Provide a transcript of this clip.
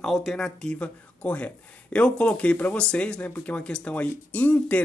Alternativa correta. Eu coloquei para vocês, né, porque é uma questão aí interessante.